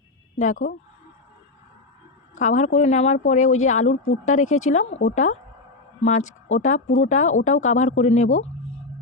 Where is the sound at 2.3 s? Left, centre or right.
Left.